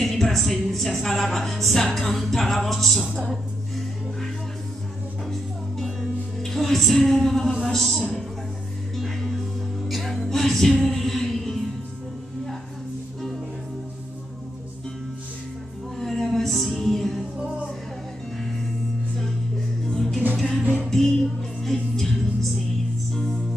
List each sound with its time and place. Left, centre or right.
0.0 s speech: centre
5.8 s music: centre
7.6 s a woman's voice: centre
8.9 s music: centre
16.0 s music: centre
17.4 s music: centre
19.9 s music: centre